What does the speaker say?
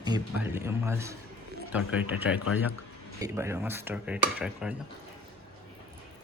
এই বাইলে মাছ তরকারিটা ট্রাই করা যাক। এই বাইলে মাছ তরকারিটা ট্রাই করা যাক।